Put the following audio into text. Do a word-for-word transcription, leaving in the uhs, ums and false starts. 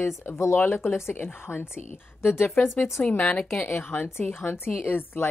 Is Velour Liquid Lipstick in Hunty. The difference between Mannequin and Hunty, Hunty is like